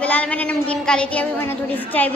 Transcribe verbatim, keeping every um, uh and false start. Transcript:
फिलहाल मैंने नमकीन खा ली थी, अभी मैंने थोड़ी सी चाय भी।